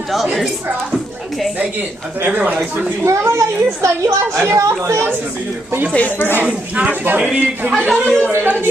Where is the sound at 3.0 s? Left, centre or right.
Right.